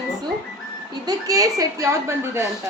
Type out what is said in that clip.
ಇದಕ್ಕೆ ಸೆಟ್ ಯಾವ್ದು ಬಂದಿದೆ ಅಂತ.